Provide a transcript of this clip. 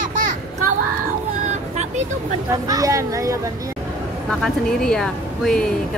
Kawawa. Tapi itu bukan gantian, ayo gantian. Makan sendiri ya. Wih.